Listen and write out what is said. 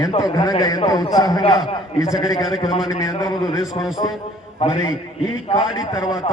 ఎంతో ఘనంగా, ఎంతో ఉత్సాహంగా ఈ చక్కటి కార్యక్రమాన్ని మీ అందరి ముందు తీసుకొని వస్తూ, మరి ఈ కాడి తర్వాత.